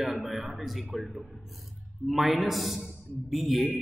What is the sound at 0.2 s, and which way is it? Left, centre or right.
A man's voice, centre.